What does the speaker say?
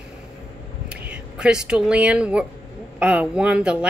Crystal Lynn won the